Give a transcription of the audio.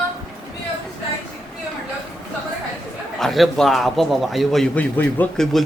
मी एवढी स्टाईल शिकते म्हटलं, चपात्या खायला शिकला पाहिजे. अरे बाबा बाबा, आयो बाई बाई बाई, बघ काय बोल.